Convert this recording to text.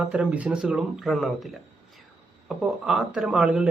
തരം ബിസിനസ്സുകളും റൺ ആവത്തില്ല. അപ്പോൾ ആ തരം ആളുകളുടെ